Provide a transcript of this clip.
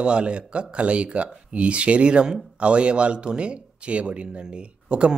యొక్క కలయిక. ఈ శరీరం అవయవాలతోనే చేయబడిందండి. ఒక.